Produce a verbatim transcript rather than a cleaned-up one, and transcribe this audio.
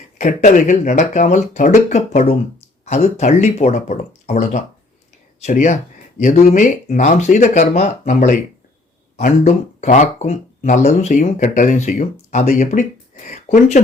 கெட்டவைகள் நடக்காமல் தடுக்கப்படும், அது தள்ளி போடப்படும், அவ்வளோதான். சரியா? எதுவுமே நாம் செய்த கர்மா நம்மளை அண்டும் காக்கும், நல்லதும் செய்யும் கெட்டதையும் செய்யும். அதை எப்படி கொஞ்சம்.